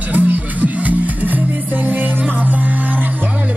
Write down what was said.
Voilà.